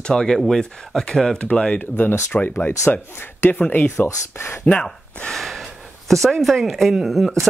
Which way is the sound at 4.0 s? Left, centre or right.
Left.